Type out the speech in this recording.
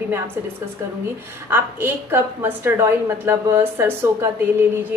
मैं आपसे डिस्कस करूंगी। आप 1 cup mustard oil मतलब सरसों का तेल ले लीजिए।